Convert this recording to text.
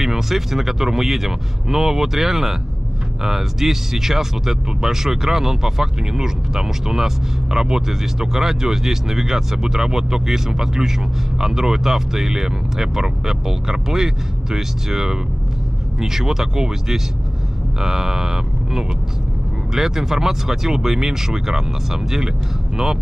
Premium Safety, на котором мы едем. Но вот реально здесь сейчас вот этот вот большой экран, он по факту не нужен, потому что у нас работает здесь только радио, здесь навигация будет работать, только если мы подключим Android Auto или Apple CarPlay, то есть ничего такого здесь, ну вот, для этой информации хватило бы и меньшего экрана на самом деле, но.